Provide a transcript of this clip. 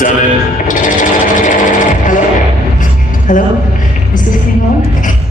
Done it. Hello? Hello? Is this thing on?